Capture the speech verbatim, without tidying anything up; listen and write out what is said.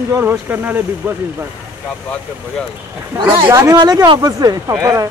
और होस्ट करने वाले बिग बॉस इस बार। क्या बात है, मजा आ गया। आप जाने वाले क्या वापस से ऑफर है?